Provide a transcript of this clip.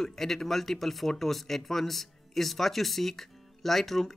To edit multiple photos at once is what you seek, Lightroom